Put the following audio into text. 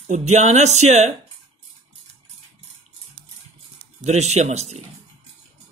उद्यानस्य दृश्यमस्ति।